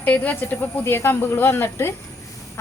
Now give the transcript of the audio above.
ചെയ്ത് വെച്ചിട്ട് ഇപ്പോൾ പുതിയ കമ്പുകൾ വന്നിട്ട്.